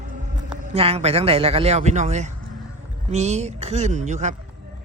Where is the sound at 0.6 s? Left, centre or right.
Centre.